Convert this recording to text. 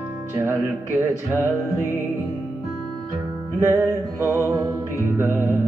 짧게 잘린 내 머리가.